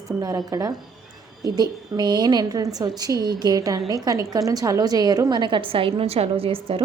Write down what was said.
అక్కడ. ఇది main entrance వచ్చి ఈ గేట్ అండి. కానీ ఇక్కడ నుంచి అలో చేయరు మనకి, అటు సైడ్ నుంచి అలో చేస్తారు.